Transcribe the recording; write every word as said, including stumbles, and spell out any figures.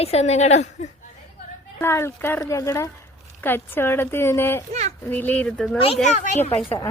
പൈസ നിങ്ങളുടെ ആൾക്കാർ ഞങ്ങളുടെ കച്ചവടത്തിനെ വിലയിരുത്തുന്നു. പൈസ.